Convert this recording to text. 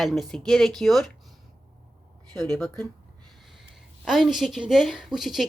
Gelmesi gerekiyor. Şöyle bakın. Aynı şekilde bu çiçek.